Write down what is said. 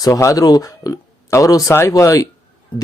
So ಆದರೂ ಅವರು ಸಾಯುವ.